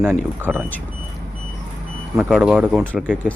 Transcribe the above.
പൊന്നാനി ഉദ്ഘാടനം ചെയ്തു. Makkad ward councillor K.